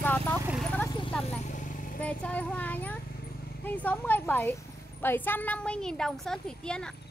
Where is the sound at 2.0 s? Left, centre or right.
Centre.